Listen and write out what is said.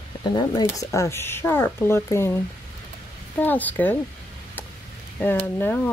And that makes a sharp looking basket. And now